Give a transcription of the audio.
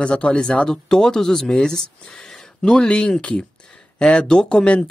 Atualizado todos os meses. No link do comentário.